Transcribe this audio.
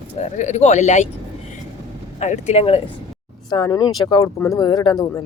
വേറെ ഒരു കോലല്ലായി. അത് എടുത്തില്ല ഞങ്ങള്. സാനുവിനും ഇൻഷൊക്കെ ആ ഉടുപ്പുമെന്ന് വേറിടാൻ തോന്നുന്നില്ല.